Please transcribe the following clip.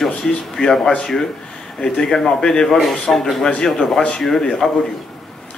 Sur 6, puis à Bracieux. Elle est également bénévole au centre de loisirs de Bracieux, les Rabolieux.